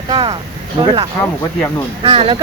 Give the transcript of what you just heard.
ก็ หมูกระข้าวหมูกระเทียมนุ่น แล้วก็